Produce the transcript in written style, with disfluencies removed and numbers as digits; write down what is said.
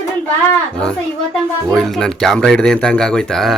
ಇರ್ಲಿಲ್ವಾ ದೋಸೆ ಇವತ್ತಂಗ. ಓ, ಇಲ್ಲಿ ನಾನು ಕ್ಯಾಮ್ರಾ ಹಿಡ್ದೆ ಅಂತ ಹಂಗಾಗೋಯ್ತಾ?